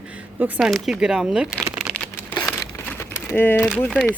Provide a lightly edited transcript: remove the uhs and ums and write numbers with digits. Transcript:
92 gramlık. Burada.